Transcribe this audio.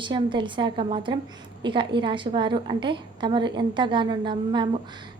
విషయం తెలిసాక మాత్రం ఇక ఈ రాశివారు అంటే తమరు ఎంతగానో నమ్మాము.